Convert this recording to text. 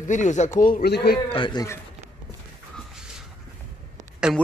Video, is that cool? Really quick? All right, thanks. And